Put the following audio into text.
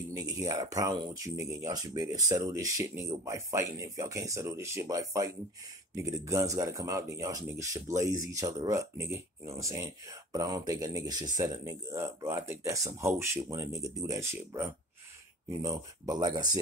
Nigga, he got a problem with you, nigga, and y'all should be able to settle this shit, nigga, by fighting. If y'all can't settle this shit by fighting, nigga, the guns gotta come out, then y'all niggas should blaze each other up, nigga. You know what I'm saying? But I don't think a nigga should set a nigga up, bro. I think that's some whole shit when a nigga do that shit, bro. You know? But like I said,